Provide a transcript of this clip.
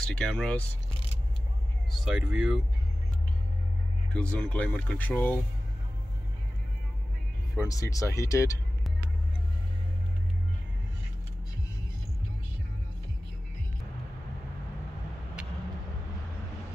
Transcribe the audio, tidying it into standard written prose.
Cameras, side view, dual zone climate control, front seats are heated.